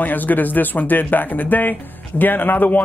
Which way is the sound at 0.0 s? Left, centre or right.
Left.